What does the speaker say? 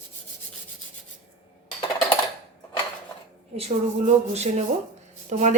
এই সরুগুলো ঘষে নেব। তোমাদের।